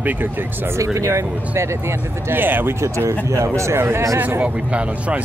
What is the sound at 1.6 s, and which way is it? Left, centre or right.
Speech, right.